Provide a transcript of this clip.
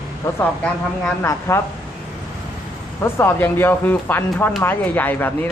ทดสอบการทำงานหนักครับ ทดสอบอย่างเดียวคือฟันท่อนไม้ใหญ่ ๆ แบบนี้